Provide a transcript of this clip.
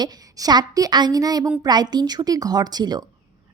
7টি আঙিনা এবং প্রায় 300টি ঘর ছিল।